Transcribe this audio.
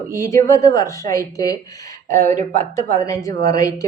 20 വർഷമായിട്ട് ഒരു 10-15 വെറൈറ്റി.